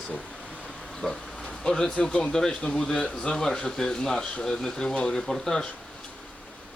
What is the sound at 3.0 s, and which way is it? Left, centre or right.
Speech, left.